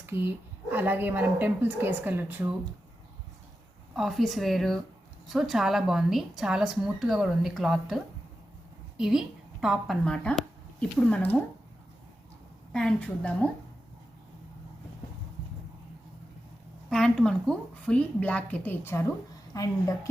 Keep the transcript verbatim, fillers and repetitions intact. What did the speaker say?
కి అలాగే మనం టెంపుల్స్కి వేసుకెళ్ళొచ్చు, ఆఫీస్ వేరు. సో చాలా బాగుంది, చాలా స్మూత్గా కూడా ఉంది క్లాత్. ఇది టాప్ అన్నమాట. ఇప్పుడు మనము ప్యాంట్ చూద్దాము. ప్యాంట్ మనకు ఫుల్ బ్లాక్ అయితే ఇచ్చారు. అండ్.